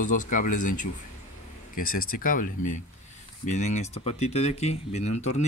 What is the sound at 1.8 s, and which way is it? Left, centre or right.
Speech, left.